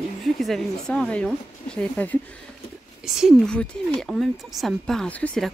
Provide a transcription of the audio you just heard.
Vu qu'ils avaient mis ça en rayon, j'avais pas vu. C'est une nouveauté, mais en même temps, ça me parle. Est-ce que c'est la